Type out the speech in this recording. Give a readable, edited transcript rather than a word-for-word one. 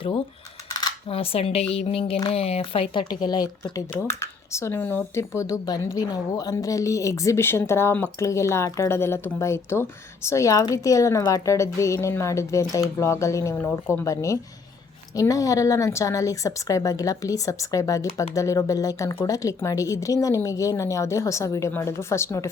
Sunday ಈವ್ನಿಂಗೇ 5:30ಗೆಲ್ಲ ಎತ್ಬಿಟ್ಟಿದ್ರು. So ನೀವು ನೋಡ್ತಿರ್ಬೋದು, ಬಂದ್ವಿ ನಾವು. ಅಂದರೆ ಅಲ್ಲಿ ಎಕ್ಸಿಬಿಷನ್ ಥರ ಮಕ್ಕಳಿಗೆಲ್ಲ ಆಟ ಆಡೋದೆಲ್ಲ ತುಂಬ ಇತ್ತು. ಸೊ ಯಾವ ರೀತಿ ಎಲ್ಲ ನಾವು ಆಟ ಆಡಿದ್ವಿ, ಏನೇನು ಮಾಡಿದ್ವಿ ಅಂತ ಈ ವ್ಲಾಗಲ್ಲಿ ನೀವು ನೋಡ್ಕೊಂಬನ್ನಿ. ಇನ್ನು ಯಾರೆಲ್ಲ ನನ್ನ ಚಾನಲಿಗೆ ಸಬ್ಸ್ಕ್ರೈಬ್ ಆಗಿಲ್ಲ, ಪ್ಲೀಸ್ ಸಬ್ಸ್ಕ್ರೈಬ್ ಆಗಿ, ಪಕ್ಕದಲ್ಲಿರೋ ಬೆಲ್ಲೈಕನ್ ಕೂಡ ಕ್ಲಿಕ್ ಮಾಡಿ. ಇದರಿಂದ ನಿಮಗೆ ನಾನು ಯಾವುದೇ ಹೊಸ ವೀಡಿಯೋ ಮಾಡಿದ್ರು ಫಸ್ಟ್.